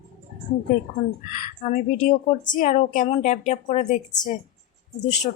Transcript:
দেখুন, আমি ভিডিও করছি আর ও কেমন ড্যাব ড্যাব করে দেখছে দুষ্ট।